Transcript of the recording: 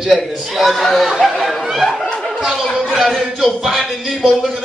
Jacket and slap your ass. Carlos gonna get out here and your Finding Nemo looking.